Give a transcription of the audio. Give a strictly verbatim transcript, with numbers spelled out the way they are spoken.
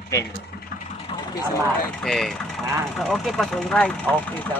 Okay. Okay. Ah, so okay pas all right. Okay.